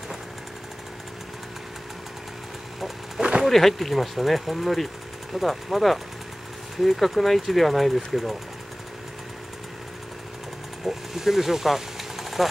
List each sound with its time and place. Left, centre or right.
3.2 s a sound: right
3.4 s speech: centre
10.9 s speech: centre